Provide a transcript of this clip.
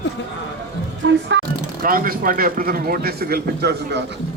Congress party అభ్యర్థులకు ఓటేసి గెలిపించాల్సిందిగా.